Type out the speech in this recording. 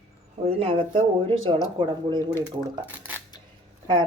ഇതിനകത്ത് ഒരു ചുള കുടംപുളിയും കൂടി ഇട്ട് കൊടുക്കാം.